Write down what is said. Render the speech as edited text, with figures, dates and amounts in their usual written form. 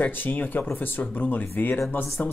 Certinho, aqui é o professor Bruno Oliveira. Nós estamos